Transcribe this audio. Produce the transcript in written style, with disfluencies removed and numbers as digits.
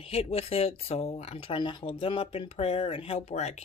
Hit with it, so I'm trying to hold them up in prayer and help where I can.